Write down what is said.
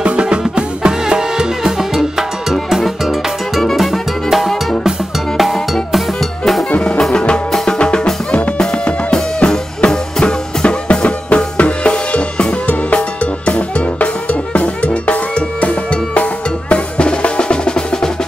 (no speech)